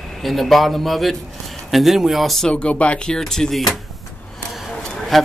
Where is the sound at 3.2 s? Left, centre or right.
Centre.